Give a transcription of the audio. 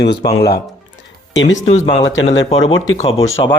News Bangla. MS news Bangla চ্যানেলের পরবর্তী খবর সবার।